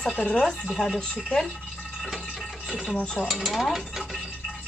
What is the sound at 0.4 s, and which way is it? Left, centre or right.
Speech, centre.